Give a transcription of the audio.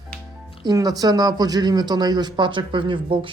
Inna cena, podzielimy to na ilość paczek pewnie w boksie.